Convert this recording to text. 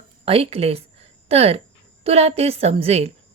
ऐकलेस तर तुला ते समजेल.